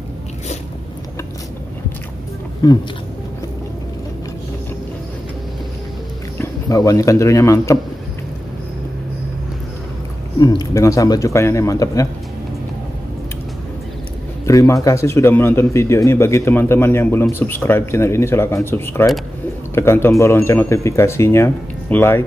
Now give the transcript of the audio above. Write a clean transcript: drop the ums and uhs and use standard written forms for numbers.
Bakwan ikan terinya mantap. Dengan sambal cukanya ini mantap ya. Terima kasih sudah menonton video ini. Bagi teman-teman yang belum subscribe channel ini, silahkan subscribe, tekan tombol lonceng notifikasinya, like.